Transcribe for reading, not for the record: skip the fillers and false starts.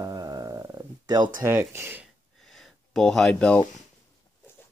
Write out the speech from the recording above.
Deltec bullhide belt.